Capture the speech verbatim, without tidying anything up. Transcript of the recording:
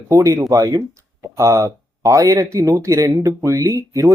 கோடி ரூபாயும் ஆயிரத்தி நூற்றி ரெண்டு புள்ளி இருபத்தி.